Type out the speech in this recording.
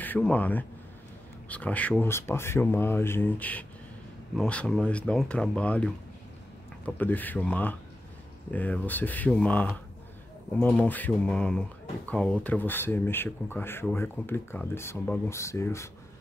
Filmar, né? Os cachorros para filmar, gente. Nossa, mas dá um trabalho para poder filmar. Você filmar, uma mão filmando e com a outra você mexer com o cachorro é complicado. Eles são bagunceiros.